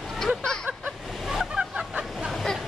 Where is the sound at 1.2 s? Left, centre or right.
Centre.